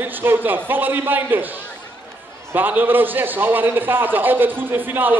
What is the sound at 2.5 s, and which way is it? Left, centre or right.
A man's voice, right.